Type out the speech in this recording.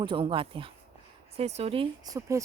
좋은 것 같아요. 새소리, 숲의.